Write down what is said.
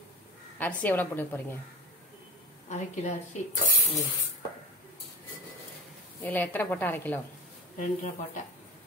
அரிசி எவ்வளோ போட்டு போகிறீங்க? 1/2 கிலோ அரிசி. இதில் எத்தனை போட்டால் 1/2 கிலோ? 2.5 போட்டால்.